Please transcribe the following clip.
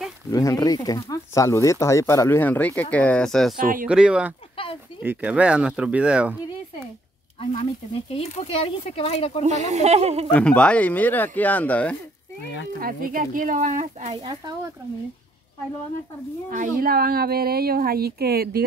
Luis Enrique. Ajá. Saluditos ahí para Luis Enrique, que se suscriba y que vea nuestros videos. Y dice, ay mami, tenés que ir porque ya dijiste que vas a ir a cortar la Vaya y mira, aquí anda, ¿eh? Sí. Así que aquí lo van a... Ahí hasta otro, miren. Ahí lo van a estar viendo. Ahí la van a ver ellos, allí que digan.